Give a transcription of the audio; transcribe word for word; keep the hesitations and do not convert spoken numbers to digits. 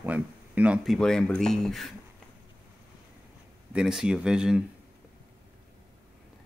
When, you know, people didn't believe, didn't see your vision.